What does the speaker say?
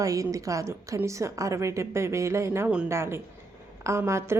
అయింది కాదు. కనీసం 60-70 వేలైనా ఉండాలి. ఆ మాత్రం.